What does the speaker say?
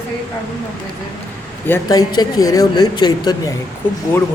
या ताईच्या चेहऱ्यावर लय चैतन्य आहे, खूप गोड.